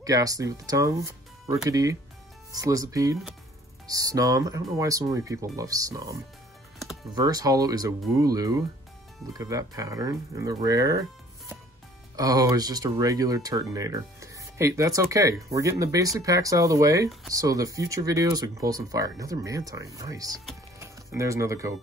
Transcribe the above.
Ghastly with the tongue, Rookidee, Slizzapede, Snom. I don't know why so many people love Snom. Reverse Holo is a Wooloo. Look at that pattern. And the rare, oh, it's just a regular Turtonator. Hey, that's okay. We're getting the basic packs out of the way, so the future videos we can pull some fire. Another Mantine, nice. And there's another code.